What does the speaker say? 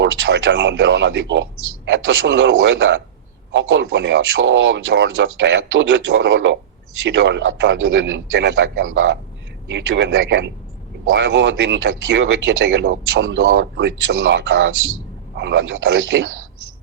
ভোর 6টার মধ্যে রওনা দিব। এত সুন্দর ওয়েদার, অকল্পনীয়। সব ঝড় ঝড়টা এত যে ঝড় হলো সিডর, আপনারা যদি জেনে থাকেন বা ইউটিউবে দেখেন, ভয়াবহ দিনটা কিভাবে কেটে গেল। সুন্দর পরিচ্ছন্ন আকাশ, আমরা যথারীতি।